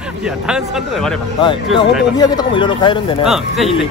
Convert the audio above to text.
いや、炭酸とかで割れば。はい。本当お土産とかもいろいろ買えるんでね。うん、ぜひぜひ。